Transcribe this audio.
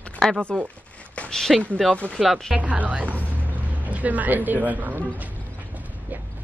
Einfach so Schinken drauf geklatscht. Lecker, Leute. Ich will mal ein Ding machen. Ja.